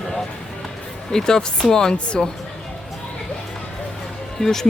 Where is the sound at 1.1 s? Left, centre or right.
Centre.